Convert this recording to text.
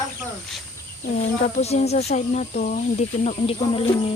Ayan, tapos yung sa side na to, hindi ko nalinis.